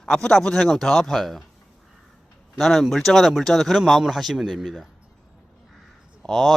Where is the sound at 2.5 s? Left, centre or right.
Centre.